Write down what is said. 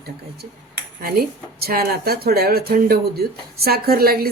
टाकायचे आणि छान आता थोड्या वेळ थंड होऊ देऊ. साखर लागली.